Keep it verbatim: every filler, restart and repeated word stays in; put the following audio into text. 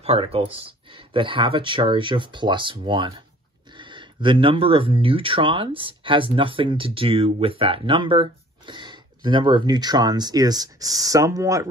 Particles that have a charge of plus one. The number of neutrons has nothing to do with that number. The number of neutrons is somewhat